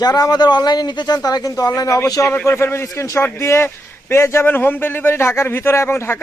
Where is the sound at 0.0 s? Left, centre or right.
Left.